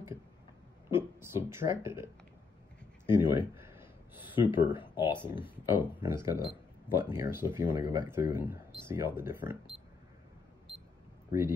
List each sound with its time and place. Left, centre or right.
0.8 s speech: centre
3.1 s speech: centre
3.5 s a sound: centre
4.2 s speech: left
5.3 s speech: centre